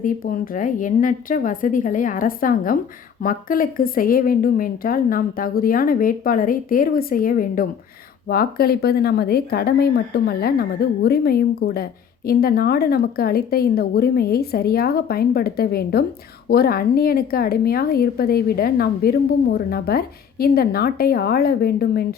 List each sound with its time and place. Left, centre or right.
0.0 s speech: left